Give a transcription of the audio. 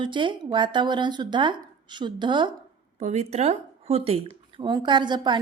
वातावरणसुद्धा शुद्ध पवित्र होते. ओंकार जपाने.